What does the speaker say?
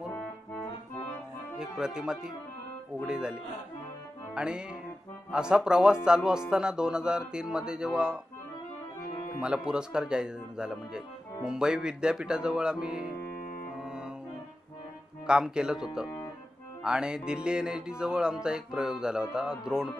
एक प्रतिमा ती उघडी झाली. आणि असा प्रवास चालू असताना 2003मध्ये जेव्हा मला पुरस्कार जाहीर झाला, म्हणजे मुंबई विद्यापीठाजवळ आम्ही काम केलंच होतं आणि दिल्ली NSDजवळ आमचा एक प्रयोग झाला होता, द्रोण.